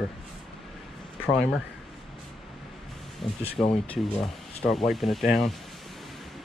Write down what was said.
Primer. I'm just going to start wiping it down.